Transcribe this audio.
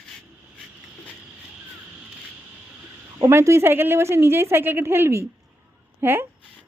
ও মানে তুই সাইকেলে বসে নিজেই সাইকেলকে ঠেলবি? হ্যাঁ।